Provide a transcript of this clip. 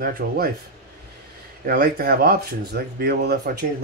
Natural life. And I like to have options. I like to be able to, if I change